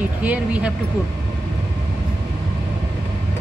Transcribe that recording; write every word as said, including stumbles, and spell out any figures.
Here we have to put.